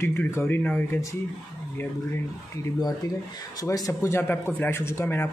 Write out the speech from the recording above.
To recovery now you can see we are booted in TWRP guys. So guys सब कुछ यहाँ पे आपको फ्लैश हो चुका है। मैंने।